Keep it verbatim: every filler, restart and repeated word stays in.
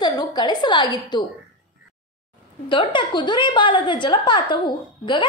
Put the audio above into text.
ಅನ್ನು ಕಳಿಸಲಾಗಿತ್ತು. ದೊಡ್ಡ ಕುದುರೆಬಾಲದ ಜಲಪಾತವು ಗಗನ.